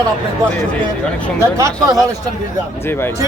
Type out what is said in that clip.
আপনি দর্শকের। অনেক সুন্দর। কাক কয় হলস্টাইন ফ্রিজিয়ান। জি ভাই।